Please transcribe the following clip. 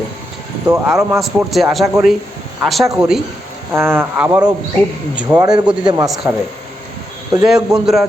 তো আরও মাছ পড়ছে, আশা করি আবারও খুব ঝড়ের গতিতে মাছ খাবে। তো যাই হোক বন্ধুরা।